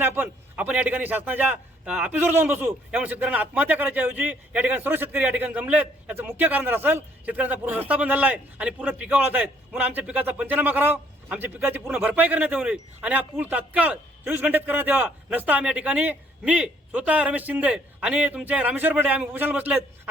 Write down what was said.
आपण आपण या ठिकाणी शासनाच्या ऑफिसवर जाऊन बसू. त्यामुळे शेतकऱ्यांना आत्महत्या करायच्या ऐवजी या ठिकाणी सर्व शेतकरी या ठिकाणी जमलेत. याचं मुख्य कारण जर असेल, शेतकऱ्यांचा पूर्ण रस्ता बंद झाला आहे आणि पूर्ण पिकं वाळत आहेत. म्हणून आमच्या पिकाचा पंचनामा करावा, आमच्या पिकाची पूर्ण भरपाई करण्यात येऊ नये आणि हा पूल तात्काळ 24 घंट्यात करण्यात यावा. नसता आम्ही या ठिकाणी, मी स्वतः रमेश शिंदे आणि तुमचे रामेश्वर बडे, आम्ही उपोषणाला बसलेत.